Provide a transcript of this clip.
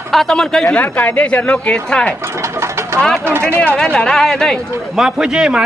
આ તમને કઈ એના કાયદેસરનો કેસ થાય. આ ચૂંટણી હવે લડાય નહીં. માફુજી.